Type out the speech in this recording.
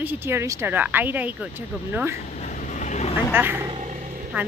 बेसी टुरिस्टहरू आइरहेको हुन्छ घुम्नु। अन्त।